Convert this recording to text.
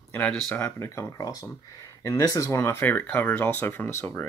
And I just so happened to come across them. And this is one of my favorite covers also from the Silver